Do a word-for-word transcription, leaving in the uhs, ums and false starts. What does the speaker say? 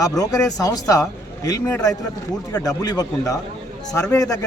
ఆ బ్రోకరేజ్ సంస్థ ఎలిమినేట్ రైతులకు పూర్తిగా డబ్బులు ఇవ్వకుండా సర్వే దగ్గర.